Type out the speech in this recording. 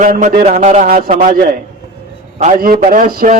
मध्ये राहणारा हा समाज आहे. आजही बऱ्याचशा.